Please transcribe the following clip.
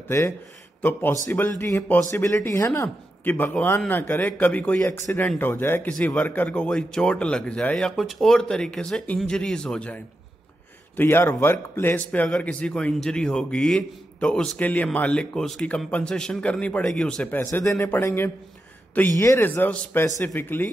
तो पॉसिबिलिटी है ना कि भगवान ना करे कभी कोई एक्सीडेंट हो जाए, किसी वर्कर को कोई चोट लग जाए या कुछ और तरीके से इंजरीज हो जाए, तो यार वर्क प्लेस पे अगर किसी को इंजरी होगी तो उसके लिए मालिक को उसकी कंपनसेशन करनी पड़ेगी, उसे पैसे देने पड़ेंगे। तो ये रिजर्व स्पेसिफिकली।